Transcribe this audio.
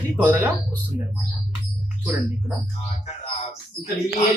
తొందరగా వస్తుంది అనమాట. చూడండి ఇక్కడ. ఈ.